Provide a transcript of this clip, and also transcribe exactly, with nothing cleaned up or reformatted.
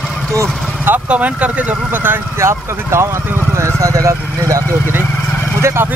तो आप कमेंट करके ज़रूर बताएं कि आप कभी गांव आते हो तो ऐसा जगह घूमने जाते हो कि नहीं। मुझे काफ़ी।